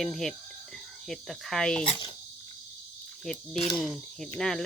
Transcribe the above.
เป็นเห็ด เห็ดตะไคร้ เห็ดดิน เห็ดหน้า